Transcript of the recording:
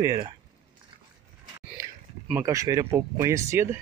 Uma cachoeira pouco conhecida.